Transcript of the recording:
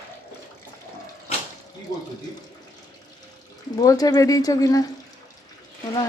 কি বলছো তুই? বলছে বেরিয়েছো কিনা। বললাম।